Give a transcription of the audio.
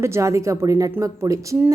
ஜாதிக்காய் பொடி, நட்மக் பொடி, சின்ன.